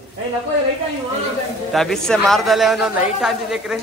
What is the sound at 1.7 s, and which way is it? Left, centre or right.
A man's voice, centre.